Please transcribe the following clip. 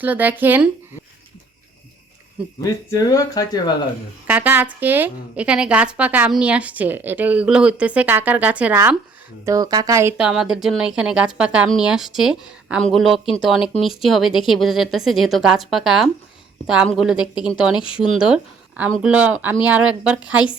দেখেন। মিষ্টি খাইতে ভালো লাগে। কাকা আজকে এখানে গাছ পাকা আম নিয়ে আসছে। এগুলো হইতেছে কাকার গাছের আম। তো কাকা এই তো আমাদের জন্য এখানে গাছ পাকা আম নিয়ে আসছে। আমগুলো কিন্তু অনেক মিষ্টি হবে দেখেই বোঝা যাইতেছে, যেহেতু গাছ পাকা আম। তো আমগুলো দেখতে কিন্তু অনেক সুন্দর। আমগুলো আমি আরও একবার খাইছি।